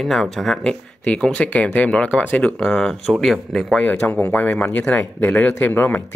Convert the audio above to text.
Nào chẳng hạn ấy thì cũng sẽ kèm thêm đó là các bạn sẽ được số điểm để quay ở trong vòng quay may mắn như thế này để lấy được thêm đó là mảnh.